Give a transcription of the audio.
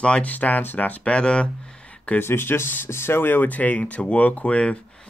Slide stand, so that's better, because it's just so irritating to work with.